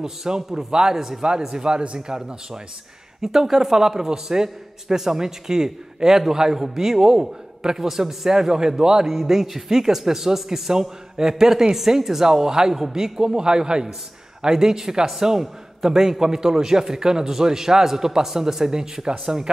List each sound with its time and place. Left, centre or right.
0.0 s a man's voice: centre
0.9 s a man's voice: centre
1.6 s a man's voice: right
9.0 s a man's voice: centre